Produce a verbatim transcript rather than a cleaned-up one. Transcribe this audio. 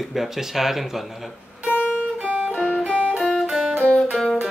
แบบช้าๆกันก่อนนะครับ